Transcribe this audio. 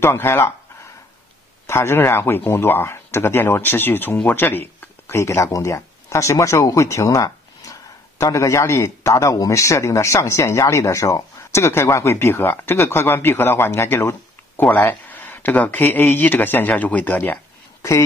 断开了，它仍然会工作啊。这个电流持续通过这里可以给它供电。它什么时候会停呢？当这个压力达到我们设定的上限压力的时候，这个开关会闭合。这个开关闭合的话，你看电流过来，这个 KA1 这个线圈就会得电。